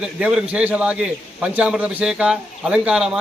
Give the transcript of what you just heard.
ದೇವರಿಗೆ ವಿಶೇಷವಾಗಿ ಪಂಚಾಮೃತ ಅಭಿಷೇಕ, ಅಲಂಕಾರ.